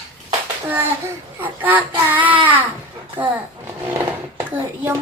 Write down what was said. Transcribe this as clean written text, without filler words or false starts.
사과가.